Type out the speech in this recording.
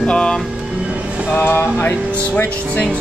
I switched things.